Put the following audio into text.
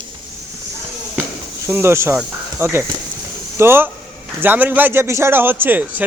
সুন্দর শট। ওকে, তো জামিরুল ভাই যে বিষয়টা হচ্ছে।